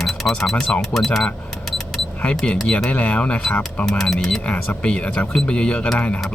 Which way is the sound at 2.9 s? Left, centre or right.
Left.